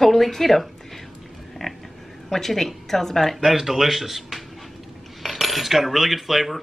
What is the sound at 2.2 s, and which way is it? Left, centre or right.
Speech, centre.